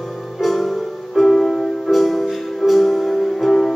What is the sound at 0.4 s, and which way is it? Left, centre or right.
Music, centre.